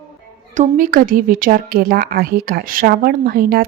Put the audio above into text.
तुम्ही कधी विचार केला आहे का, श्रावण महिन्यात?